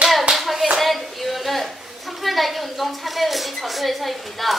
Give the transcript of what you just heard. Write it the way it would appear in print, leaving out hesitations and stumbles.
제가 여기 서게 된 이유는 산불 달기 운동 참여 의지 저도에서입니다.